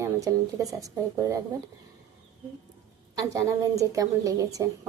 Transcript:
আমার চ্যানেলটিকে সাবস্ক্রাইব করে রাখবেন আর জানাবেন যে কেমন লেগেছে।